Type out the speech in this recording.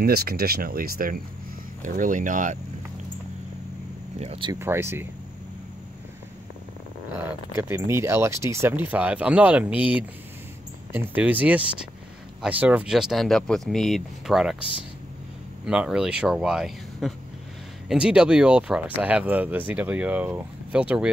In this condition, at least, they're really not, you know, too pricey. Got the Meade LXD 75. I'm not a Meade enthusiast. I sort of just end up with Meade products. I'm not really sure why. And ZWO products. I have the ZWO filter wheel.